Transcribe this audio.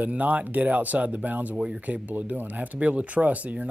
Not get outside the bounds of what you're capable of doing. I have to be able to trust that you're